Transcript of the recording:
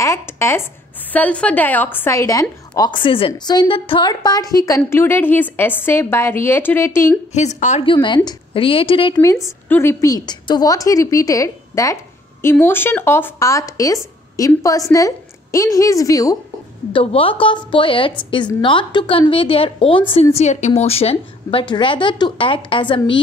act as sulfur dioxide and oxygen. So in the third part, he concluded his essay by reiterating his argument. Reiterate means to repeat. So what he repeated, that emotion of art is impersonal. In his view, the work of poets is not to convey their own sincere emotion, but rather to act as a